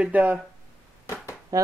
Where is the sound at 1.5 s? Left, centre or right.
Right.